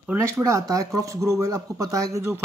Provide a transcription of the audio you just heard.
और नेक्स्ट बेटा आता है crops grow well. आपको पता है कि जो